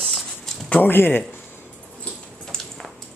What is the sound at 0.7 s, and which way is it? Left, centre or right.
Speech, left.